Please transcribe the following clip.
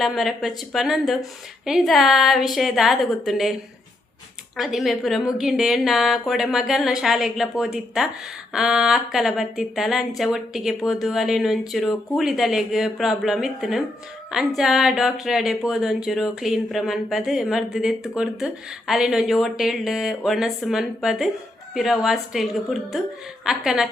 ಮರಪಚ್ಚಿ ಪನೊಂದು ಇಂದ ವಿಷಯದಾದ ಗೊತ್ತುಂಡೆ. ಅದಿಮೆ ಪೂರ ಮುಗಿಂಡೆ ಎಣ್ಣ ಕೋಡೆ ಮಗಲ್ನ ಶಾಲೆಗ್ಲ ಪೋದಿತ್ತ, ಅಕ್ಕಲ ಬತ್ತಿತ್ತಲ್ಲ. ಅಂಚ ಒಟ್ಟಿಗೆ ಪೋದು ಅಲೇನೊಂಚೂರು ಕೂಲಿದಲೆಗ್ ಪ್ರಾಬ್ಲಮ್ ಇತ್ತನು. ಅಂಚ ಡಾಕ್ಟರ್ ಅಡೆ ಪೋದು ಒಂಚೂರು ಕ್ಲೀನ್ ಪೂರ ಮನ್ಪದು ಮರ್ದು ದೆತ್ತು ಕೊರ್ದು ಅಲೇನೊಂಜಿ ಹೋಟೆಲ್ ಒಣಸು ಮನ್ಪದು ಪಿರ ಹಾಸ್ಟೆಲ್ಗೆ ಬುಡ್ದು ಅಕ್ಕನ.